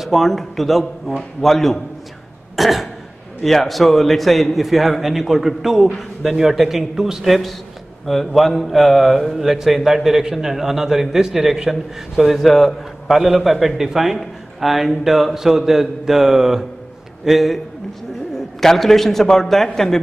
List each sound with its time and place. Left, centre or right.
0.0 s a man's voice: centre
2.5 s throat clearing: centre
3.4 s a man's voice: centre